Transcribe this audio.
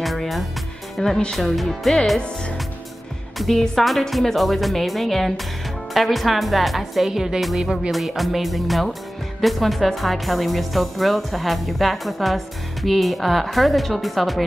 Area. And let me show you this. The Sonder team is always amazing, and every time that I stay here, they leave a really amazing note. This one says, "Hi Kelly, we are so thrilled to have you back with us. We heard that you'll be celebrating